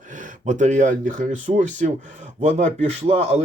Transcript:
Матеріальних ресурсів. Вона пішла, але.